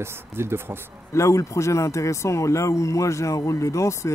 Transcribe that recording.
d'Île-de-France. Là où le projet est intéressant, là où moi j'ai un rôle dedans, c'est